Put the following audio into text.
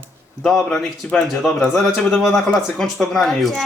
Dobra, niech ci będzie, dobra. Zaraz cię będę wołał na kolację, kończ to granie już.